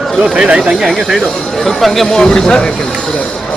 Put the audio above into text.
Side ಆಯ್ತು, ಹಂಗೆ ಹಂಗೆ ಸೈಡು. ಸ್ವಲ್ಪ ಹಂಗೆ ಮೂವ್ ಆಗ್ಬಿಡಿ ಸರ್.